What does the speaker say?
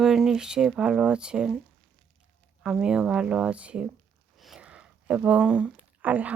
নিশ্চয়ই ভালো আছেন, আমিও ভালো আছি এবং।